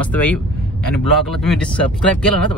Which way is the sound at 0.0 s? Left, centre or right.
Centre.